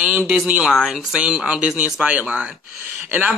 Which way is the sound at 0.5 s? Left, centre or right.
Centre.